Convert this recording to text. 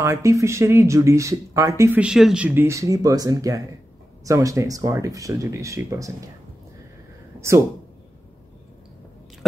Artificial judiciary person क्या है, समझते हैं इसको। Artificial judiciary person क्या है। सो